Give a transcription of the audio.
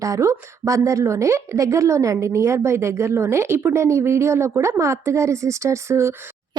బందర్లోనే, దగ్గరలోనే అండి, near by దగ్గరలోనే. ఇప్పుడు నేను ఈ వీడియోలో కూడా మా అత్తగారి సిస్టర్స్.